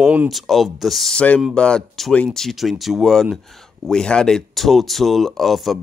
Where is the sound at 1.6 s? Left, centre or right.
Centre.